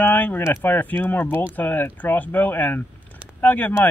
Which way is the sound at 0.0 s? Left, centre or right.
Left.